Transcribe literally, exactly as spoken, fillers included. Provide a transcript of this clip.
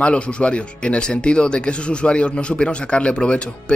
Malos usuarios, en el sentido de que esos usuarios no supieron sacarle provecho.